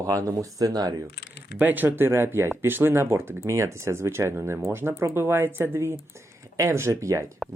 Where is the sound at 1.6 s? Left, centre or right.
Right.